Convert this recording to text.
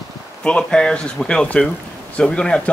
Full of pears as well too. So we're gonna have